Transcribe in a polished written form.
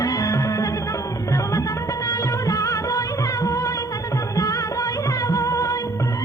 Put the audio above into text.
సతతం నవ వసంతకాలం రాదోయ్ రావోయ్, సతతం రాదోయ్ రావోయ్.